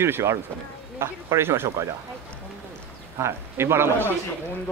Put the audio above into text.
印があるんですかね。あ、これにしましょうか、じゃあ。はい。エバラ餅。